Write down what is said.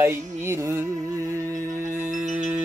いる。